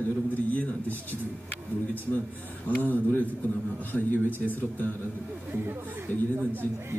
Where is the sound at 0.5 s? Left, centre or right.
Left.